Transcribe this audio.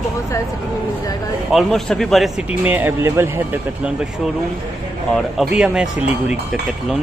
बहुत सारे सिटी में मिल जाएगा। ऑलमोस्ट सभी बड़े सिटी में अवेलेबल है डेकाथलॉन का शोरूम। और अभी हम हैं सिलीगुड़ी डेकाथलॉन।